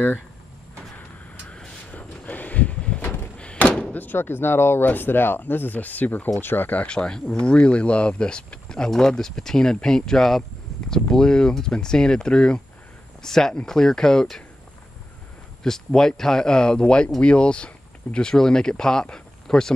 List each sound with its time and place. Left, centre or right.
1.9 s a sound: left
3.0 s a sound: left
3.3 s thunk: left
3.9 s speech: left
6.9 s speech: centre
15.6 s speech: centre